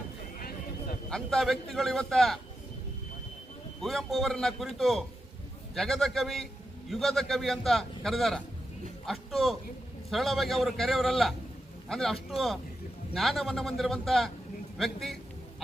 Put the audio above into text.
ಅಂತ ವ್ಯಕ್ತಿಗಳು ಇವತ್ತ ಕುವೆಂಪು ಅವರನ್ನ ಕುರಿತು ಜಗದ ಕವಿ, ಯುಗದ ಕವಿ ಅಂತ ಕರೆದಾರ. ಅಷ್ಟು ಸರಳವಾಗಿ ಅವರು ಕರೆಯವರಲ್ಲ. ಅಂದ್ರೆ ಅಷ್ಟು ಜ್ಞಾನವನ್ನು ಹೊಂದಿರುವಂಥ ವ್ಯಕ್ತಿ.